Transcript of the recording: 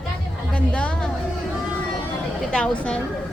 Ang ganda. 50,000.